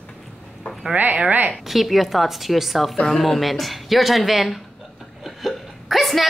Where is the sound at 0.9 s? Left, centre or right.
Right.